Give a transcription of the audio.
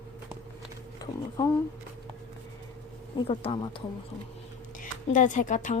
도무송. 이것도 아마 도무송. 근데 제가